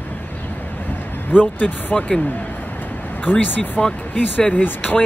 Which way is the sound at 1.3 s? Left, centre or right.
Left.